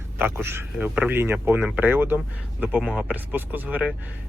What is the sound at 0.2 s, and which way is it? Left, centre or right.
Speech, centre.